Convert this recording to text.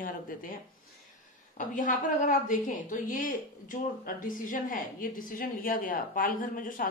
यहाँ रख देते हैं। अब यहाँ पर अगर आप देखें तो ये जो डिसीजन है, ये डिसीजन लिया गया पालघर में जो।